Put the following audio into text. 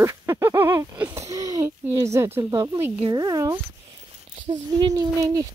You're such a lovely girl. You didn't even.